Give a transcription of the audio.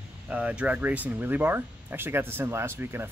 Drag Racing Wheelie Bar. I actually got this in last week and I